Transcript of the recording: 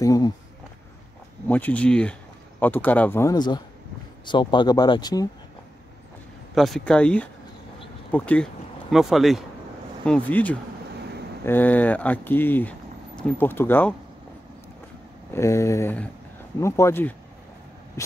Tem um monte de autocaravanas, ó. Só paga baratinho pra ficar aí, porque, como eu falei num vídeo, aqui em Portugal, não pode.